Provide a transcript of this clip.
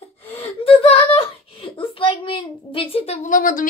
Dudağına ıslak peçete bulamadım.